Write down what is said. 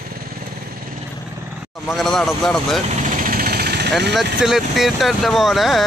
നമ്മ അങ്ങനെ നടന്ന് നടന്ന് NH-ലെത്തിയിട്ടുണ്ട് മോനെ.